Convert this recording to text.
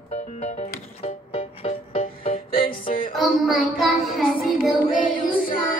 They say, oh my gosh, I see the way you shine.